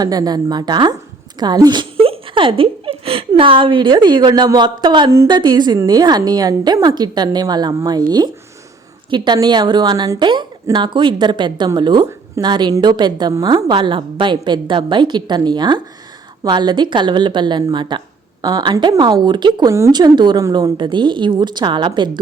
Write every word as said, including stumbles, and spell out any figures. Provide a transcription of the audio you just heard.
అన్నాను అనమాట. కానీ అది నా వీడియో తీయకుండా మొత్తం అంతా తీసింది. హనీ అంటే మా కిట్టన్నయ్య వాళ్ళ అమ్మాయి. కిట్టన్నయ్య ఎవరు అని అంటే నాకు ఇద్దరు పెద్దమ్మలు. నా రెండో పెద్దమ్మ వాళ్ళ అబ్బాయి, పెద్ద అబ్బాయి కిట్టన్నయ్య. వాళ్ళది కలవలపల్లి అనమాట. అంటే మా ఊరికి కొంచెం దూరంలో ఉంటుంది. ఈ ఊరు చాలా పెద్ద.